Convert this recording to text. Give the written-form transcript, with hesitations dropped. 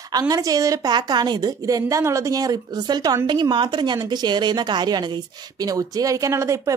അങ്ങനെ ചെയ്തൊരു പാക്കാണ് ഇത്. ഇതെന്താന്നുള്ളത് ഞാൻ റിസൾട്ട് ഉണ്ടെങ്കിൽ മാത്രം ഞാൻ നിങ്ങൾക്ക് ഷെയർ ചെയ്യുന്ന കാര്യമാണ് ഗൈസ്. പിന്നെ ഉച്ച കഴിക്കാനുള്ളത് ഇപ്പോൾ.